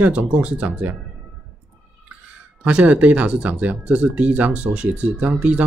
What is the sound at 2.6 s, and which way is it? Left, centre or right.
Speech, right.